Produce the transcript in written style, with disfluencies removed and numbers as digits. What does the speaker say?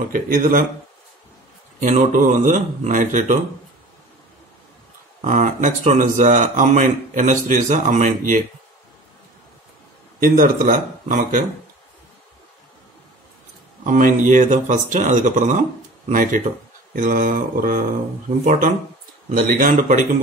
Okay, இதில் NO2 வந்து nitrato. Next one is amine, NH3 is amine A. இந்த இடத்துல நமக்கு அமைன் ஏ தான் ஃபர்ஸ்ட், அதுக்கப்புறம் தான் நைட்ரேட்டோ. இதில் ஒரு இம்பார்ட்டன்ட், இந்த லிகாண்டு படிக்கும்.